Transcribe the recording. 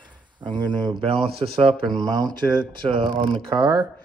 I'm going to balance this up and mount it on the car.